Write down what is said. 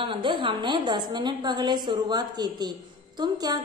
வந்து हमने 10 मिनट पहले शुरुआत की थी, तुम क्या।